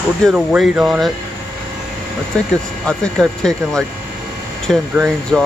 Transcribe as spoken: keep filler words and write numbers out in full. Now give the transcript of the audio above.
We'll get a weight on it. I think it's, I think I've taken like ten grains off.